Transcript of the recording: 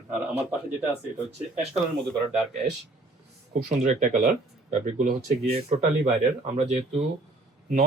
আর আমার পাশে যেটা আছে এটা হচ্ছে অ্যাশ কালারের মধ্যে করা, ডার্ক অ্যাশ, খুব সুন্দর একটা কালার। ফ্যাব্রিকগুলো হচ্ছে গিয়ে টোটালি বাইরের। আমরা যেহেতু নন